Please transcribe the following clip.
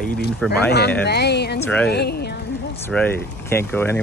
Waiting for my hand. That's right. That's right. Can't go anywhere.